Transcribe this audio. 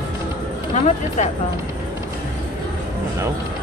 How much is that phone? I don't know.